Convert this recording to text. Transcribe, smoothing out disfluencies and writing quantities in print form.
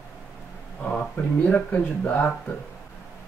A primeira candidata.